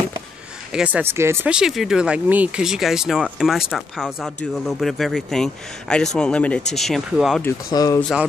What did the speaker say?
I guess that's good, especially if you're doing like me, because you guys know in my stockpiles, I'll do a little bit of everything. I just won't limit it to shampoo. I'll do clothes. I'll